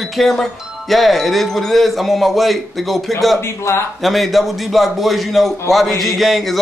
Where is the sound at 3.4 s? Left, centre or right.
Left.